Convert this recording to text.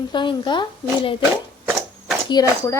దీంట్లో ఇంకా వీలైతే కీరా కూడా.